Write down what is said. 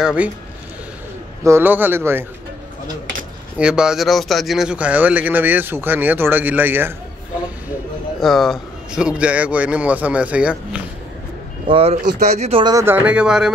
अभी। तो लो खालिद भाई, ये बाजरा उस्ताद जी ने सुखाया हुआ है, लेकिन अभी ये सूखा नहीं है, थोड़ा गीला ही है। सूख जाएगा, कोई नहीं, मौसम ऐसा ही है। और उस्ताद जी थोड़ा सा दाने के बारे में।